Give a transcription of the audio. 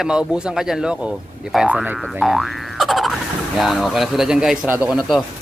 Maubusan ka dyan, loko. Di pa yan sanay pag ganyan. Yan, okay na sila dyan guys. Sarado ko na to.